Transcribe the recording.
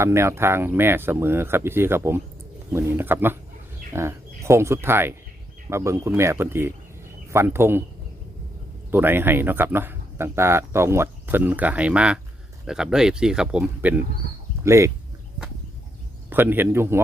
ามแนวทางแม่เสมอครับ FC ครับผม มื้อนี้นะครับเนาะ โค้งสุดท้าย มาเบิ่งคุณแม่เพิ่นที่ ฟันธง ตัวไหนให้เนาะครับเนาะตั้งแต่ต่องวดเพิ่นก็ให้มานะครับเด้อ FC ครับผมเป็น เลข เพิ่นเห็นอยู่หัว